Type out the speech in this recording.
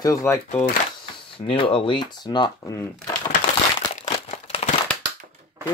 Feels like those new Elites, not.